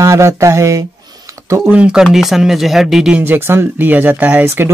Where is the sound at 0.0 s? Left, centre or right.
Right.